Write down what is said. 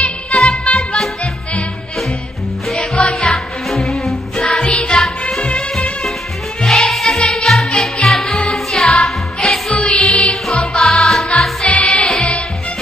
Nada malo ha de ser. Llegó ya Navidad. Ese Señor que te anuncia que su hijo va a nacer.